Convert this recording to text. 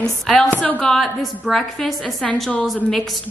I also got this Breakfast Essentials mixed